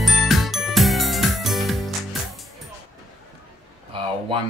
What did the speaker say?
One.